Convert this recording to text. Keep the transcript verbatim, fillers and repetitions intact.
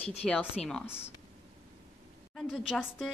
T T L C M O S. I haven't adjusted.